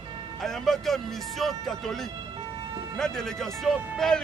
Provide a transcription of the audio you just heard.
Ayambaka mission catholique na délégation.